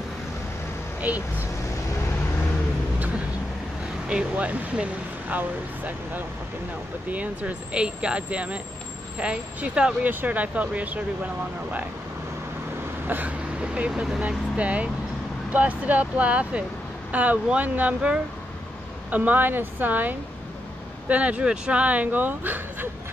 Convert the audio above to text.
8. 8 what? Minutes, hours, seconds, I don't fucking know. But the answer is 8, goddammit. Okay? She felt reassured, I felt reassured, we went along our way. The paper the next day, busted up laughing. One number, a minus sign, then I drew a triangle.